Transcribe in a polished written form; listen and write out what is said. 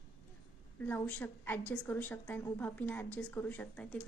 Adjust करू शकताय आणि उभा पिन ॲडजस्ट करू शकताय. ते.